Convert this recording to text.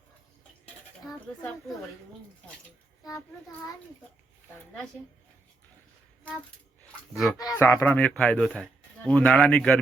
સાપરું સાપરું વળી હું સાપરું. સાપરું તો હારું તો. ના છે. જો, સાપરામાં એક ફાયદો થાય, ઉનાળાની ગરમી.